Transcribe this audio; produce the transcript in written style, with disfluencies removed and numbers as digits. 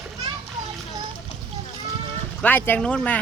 ว่ายจากนู้นมา